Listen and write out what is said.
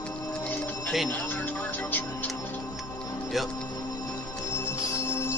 Hey. Another cargo train. Yep.